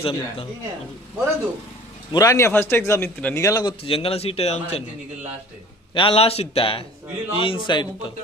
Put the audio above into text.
ಮುರಾನಿಯ first exam ಇತ್ತಿನ ನಿಗಲ ಗೊತ್ತು ಜಂಗಲ seat Anchan yeah last ಇತ್ತ ಈ ಇನ್ಸೈಡ್.